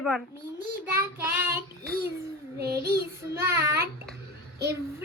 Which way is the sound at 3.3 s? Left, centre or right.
Centre.